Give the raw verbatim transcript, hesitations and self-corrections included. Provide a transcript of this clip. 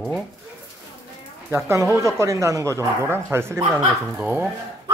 약간 허우적거린다는 거 정도랑 발 슬립 나는 거 정도.